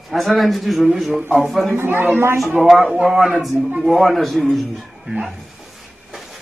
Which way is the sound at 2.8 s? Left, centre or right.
Centre.